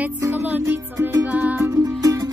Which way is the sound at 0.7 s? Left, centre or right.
Right.